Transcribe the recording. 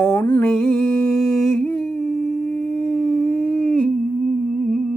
นี้